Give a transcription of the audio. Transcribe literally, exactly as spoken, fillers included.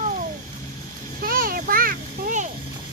เท่มากเท่